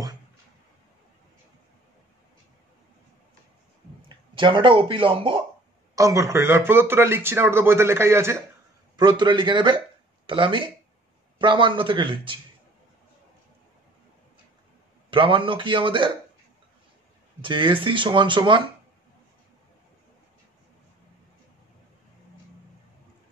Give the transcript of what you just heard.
যে আমরা ওপি লম্ব অঙ্কন করে নিলাম। আর প্রদত্তটা লিখছি না, ওটা তো বইতে লেখাই আছে, প্রদত্তটা লিখে নেবে। তাহলে আমি প্রামাণ্য থেকে লিখছি। প্রামাণ্য কি আমাদের, যে এসি সমান সমান